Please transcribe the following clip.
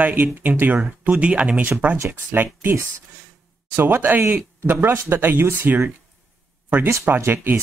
It into your 2D animation projects like this. So the brush that I use here for this project is